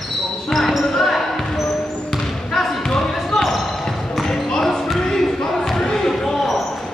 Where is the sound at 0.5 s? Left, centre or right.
Centre.